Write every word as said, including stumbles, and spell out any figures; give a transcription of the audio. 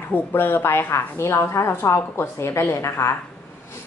ถูกเบลอไปค่ะอันนี้เราถ้าเราชอบก็กด save ได้เลยนะคะ